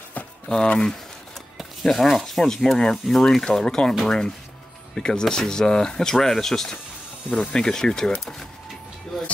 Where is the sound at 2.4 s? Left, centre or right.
Centre.